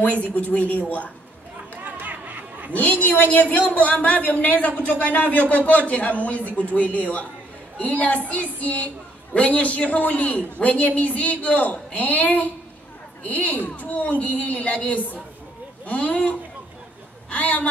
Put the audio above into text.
Hamwezi kutuelewa. Nyinyi wenye vyombo ambavyo mnaweza kutoka navyo kokote hamwezi kutuelewa, ila sisi wenye shughuli, wenye mizigo, hii tungi hili la gesi, haya.